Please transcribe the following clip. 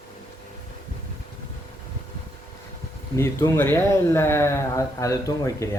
நீ தூங்குறியா இல்லை அதை தூங்க வைக்கிறியா?